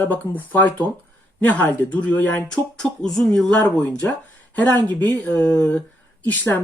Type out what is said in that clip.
Bakın bu fayton ne halde duruyor. Yani çok çok uzun yıllar boyunca herhangi bir işlem.